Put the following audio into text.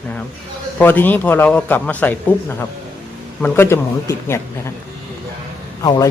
นะครับ พอทีนี้พอเราเอากลับมาใส่ปุ๊บนะครับ มันก็จะหมุนติดแงกนะฮะ เอาอะไร